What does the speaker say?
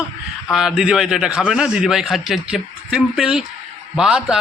আর দিদিভাই তো এটা খাবে না, দিদিভাই খাচ্ছে হচ্ছে সিম্পল ভাত।